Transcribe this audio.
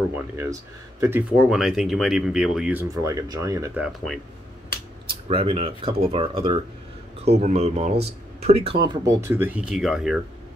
One is. 54 one, I think you might even be able to use him for like a giant at that point. Grabbing a couple of our other Cobra mode models, pretty comparable to the Hikiga here.